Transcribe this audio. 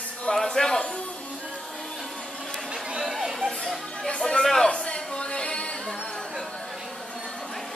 Balancemos. Otro lado.